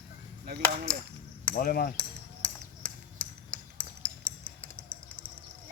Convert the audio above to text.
Laglang le. Boleh, Mas.